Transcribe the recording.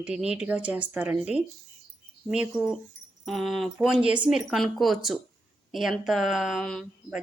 నీట్గా చేస్తారండి. మీకు ఫోన్ చేసి మీరు కనుక్కోవచ్చు ఎంత.